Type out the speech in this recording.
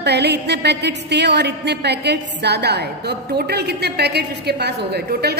पहले इतने पैकेट्स थे और इतने पैकेट्स ज्यादा आए, तो अब टोटल कितने पैकेट्स उसके पास हो गए? टोटल।